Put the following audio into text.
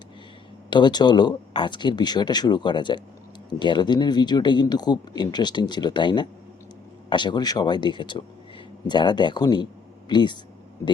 তবে চলো আজকের বিষয়টা শুরু করা যাক। গেল দিনের ভিডিওটা কিন্তু খুব ইন্টারেস্টিং ছিল, তাই না? আশা করি সবাই দেখেছো। যারা দেখোনি প্লিজ।